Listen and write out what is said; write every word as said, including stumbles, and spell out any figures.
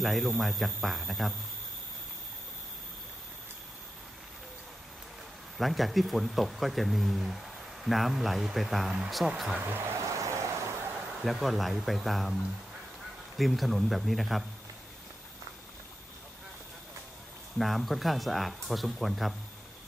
ไหลลงมาจากป่านะครับ หลังจากที่ฝนตกก็จะมี น้ำไหลไปตามซอกเขา แล้วก็ไหลไปตาม ริมถนนแบบนี้นะครับ น้ำค่อนข้างสะอาดพอสมควรครับ